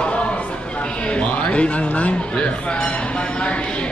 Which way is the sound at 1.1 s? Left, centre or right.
Left.